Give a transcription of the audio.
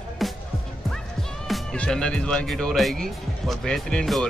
ये शन्ना रिजवान की डोर आएगी और बेहतरीन डोर।